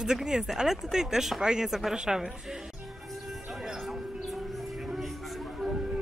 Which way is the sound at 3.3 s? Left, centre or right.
Centre.